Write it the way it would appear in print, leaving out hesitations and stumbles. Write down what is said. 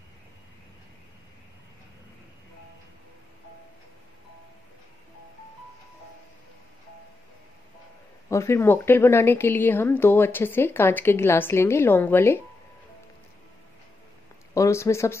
और फिर मॉकटेल बनाने के लिए हम दो अच्छे से कांच के गिलास लेंगे, लॉन्ग वाले, और उसमें सबसे